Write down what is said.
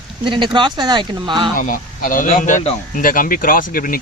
இந்த ரெண்டு கிராஸ்ல தான் வைக்கணுமா? ஆமா, அதாவது இந்த கம்பி கிராஸுக்கு எப்படி.